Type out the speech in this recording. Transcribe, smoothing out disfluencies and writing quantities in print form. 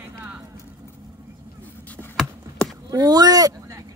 おえ。